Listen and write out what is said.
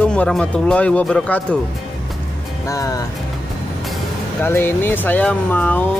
Warahmatullahi wabarakatuh. Nah, kali ini saya mau